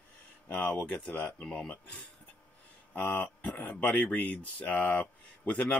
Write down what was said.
We'll get to that in a moment. But he reads, with a